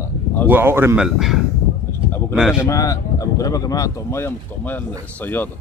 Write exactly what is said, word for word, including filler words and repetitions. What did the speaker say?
وعقر مملح. أبو جراب يا ماشي. جماعة، أبو جراب يا جماعة طعميه من الطعمية الصياده.